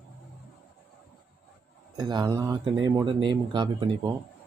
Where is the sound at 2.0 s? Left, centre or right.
Centre.